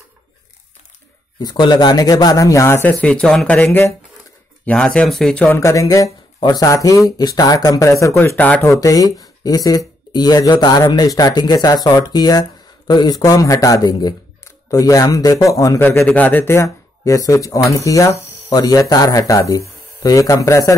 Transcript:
इसको लगाने के बाद हम यहाँ से स्विच ऑन करेंगे, यहाँ से हम स्विच ऑन करेंगे और साथ ही स्टार्ट कंप्रेसर को स्टार्ट होते ही ये जो तार हमने स्टार्टिंग के साथ शॉर्ट की है तो इसको हम हटा देंगे। तो ये हम देखो ऑन करके दिखा देते हैं। ये स्विच ऑन किया और यह तार हटा दी, तो ये कंप्रेसर।